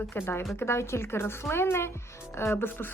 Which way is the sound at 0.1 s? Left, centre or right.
Left.